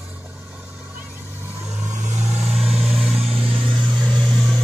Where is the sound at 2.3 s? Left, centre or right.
Centre.